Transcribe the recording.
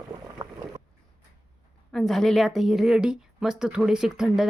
आणि झालेले आता ही रेडी. मस्त थोडेसे थंड.